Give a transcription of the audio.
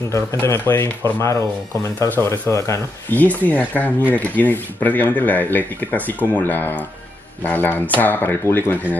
De repente me puede informar o comentar sobre esto de acá, ¿no? Y este de acá, mira, que tiene prácticamente la etiqueta así como la lanzada para el público en general.